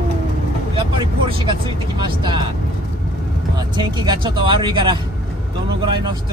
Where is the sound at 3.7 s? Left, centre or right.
Centre.